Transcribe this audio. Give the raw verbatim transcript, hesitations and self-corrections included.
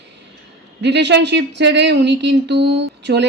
Relationship ছেড়ে উনি কিন্তু চলে।